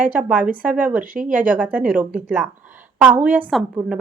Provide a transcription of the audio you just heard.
वयाच्या 22व्या वर्षी या जगाचा निरोप घेतला. पाहूया संपूर्ण.